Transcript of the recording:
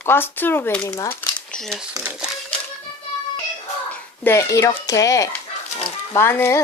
과 스트로베리 맛 주셨습니다. 네, 이렇게 많은